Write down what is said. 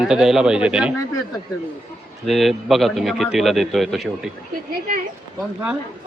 द्यायला पाहिजे त्याने. नहीं बेच सकते. ते बघा तुम्ही कितीला देतोय तो शेवटी. कौन सा?